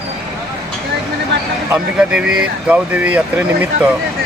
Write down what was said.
अंबिकादेवी गावदेवी यात्रेनिमित्त.